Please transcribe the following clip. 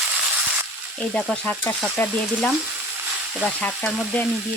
এই দেখো শাকটা সবটা দিয়ে দিলাম। এবার শাকটার মধ্যে আমি দিয়ে